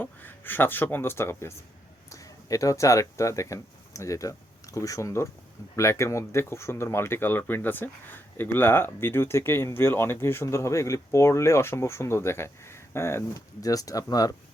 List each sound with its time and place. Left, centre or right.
0.0 s speech: left
2.0 s speech: left
13.6 s speech: left